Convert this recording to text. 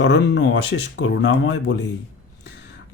শরণ্য অশেষ করুণাময় বলেই।